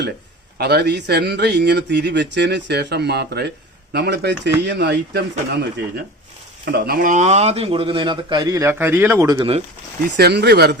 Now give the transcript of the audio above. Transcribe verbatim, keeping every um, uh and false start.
അല്ലേ? അതായത് ഈ സെന്റർ ഇങ്ങനെ തിരി വെച്ചതിന് ശേഷം മാത്രമേ നമ്മളിപ്പോൾ ചെയ്യുന്ന ഐറ്റംസ് എന്നാന്ന് വെച്ച് കഴിഞ്ഞാൽ, കണ്ടോ, നമ്മൾ ആദ്യം കൊടുക്കുന്നതിനകത്ത് കരിയില, ആ കരിയില കൊടുക്കുന്നത് ഈ സെൻട്രി വരത്തില്ല.